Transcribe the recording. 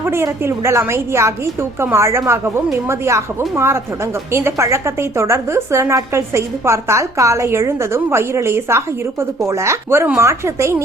நேரத்தில் உடல் அமைதியாகி தூக்கம் ஆழமாகவும் நிம்மதியாகவும் மாறத் தொடங்கும். இந்த பழக்கத்தை தொடர்ந்து சில நாட்கள் செய்து பார்த்தால் காலை எழுந்ததும் வயிறு லேசாக இருப்பது போல ஒரு மாற்றத்தை